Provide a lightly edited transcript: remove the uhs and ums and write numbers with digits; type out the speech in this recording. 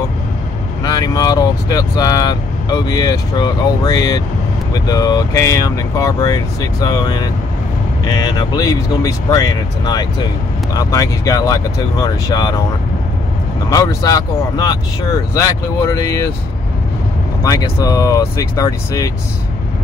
90 model step side OBS truck, old red, with the cammed and carbureted 6.0 in it. And I believe he's gonna be spraying it tonight too. I think he's got like a 200 shot on it. The motorcycle, I'm not sure exactly what it is. I think it's a 636.